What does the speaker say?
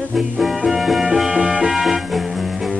Of you.